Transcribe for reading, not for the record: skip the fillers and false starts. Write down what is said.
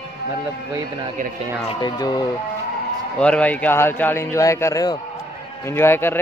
मतलब वही बना के रखे हैं यहाँ पे जो। और भाई क्या हाल चाल, एंजॉय कर रहे हो? एंजॉय कर रहे हो?